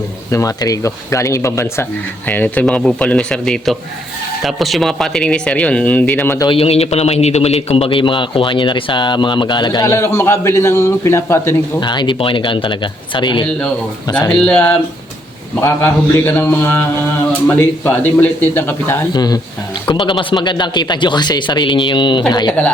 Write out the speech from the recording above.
Ng mga trigo. Galing ibang bansa. Ayan, ito yung mga bupalo ni sir dito. Tapos yung mga patining ni sir yun, hindi naman daw, yung inyo pa naman hindi dumilit, kumbaga yung mga kuha niya na rin sa mga mag-aalaga niya. Naalala ko makabili ng pinapatining ko. Ah, hindi po kayo nag talaga. Sarili. Dahil, oo. Dahil makakahubli ka ng mga maliit pa, di maliit ang kapital. Kumbaga mas maganda ang kita nyo kasi sarili niyo yung hayop. Tagal.